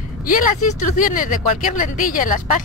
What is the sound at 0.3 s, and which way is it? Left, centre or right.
Speech, left.